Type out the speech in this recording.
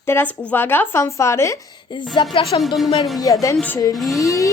Teraz uwaga, fanfary. Zapraszam do numeru 1, czyli.